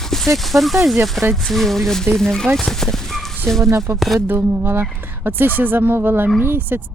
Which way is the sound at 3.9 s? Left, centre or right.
Right.